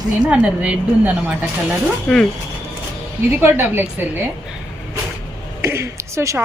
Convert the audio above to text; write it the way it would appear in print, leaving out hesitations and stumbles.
Green and red ఉందన్నమాట colour. ఇది కూడా XXL. So.